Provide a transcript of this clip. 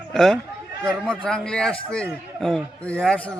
अ? कर्म चांगले असते तर हे असं.